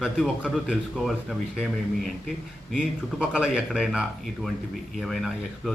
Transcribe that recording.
ప్రతి ఒక్కరూ తెలుసుకోవాల్సిన విషయం ఏమి అంటే, మీ చుట్టుపక్కల ఎక్కడైనా ఇటువంటివి ఏవైనా.